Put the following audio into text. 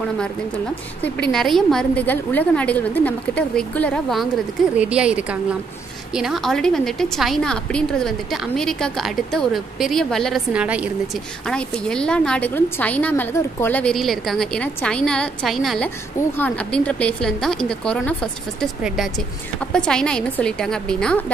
மருந்துன்னு சொல்லலாம். ஸோ இப்படி நிறைய மருந்துகள் உலக நாடுகள் வந்து நம்மக்கிட்ட ரெகுலராக வாங்குறதுக்கு ரெடியாக இருக்காங்களாம். ஏன்னா ஆல்ரெடி வந்துட்டு சைனா அப்படின்றது வந்துட்டு அமெரிக்காவுக்கு அடுத்த ஒரு பெரிய வல்லரசு நாடாக இருந்துச்சு. ஆனால் இப்போ எல்லா நாடுகளும் சைனா மேலே தான் ஒரு கொலை வெறியில் இருக்காங்க. ஏன்னா சைனாவில் ஊஹான் அப்படின்ற பிளேஸ்லேருந்து தான் இந்த corona first spread ஆச்சு. அப்போ சைனா என்ன சொல்லிட்டாங்க அப்படின்னா,